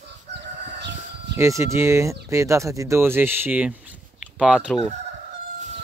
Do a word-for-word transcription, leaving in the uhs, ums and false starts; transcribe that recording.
Este de, pe data de douăzeci și patru.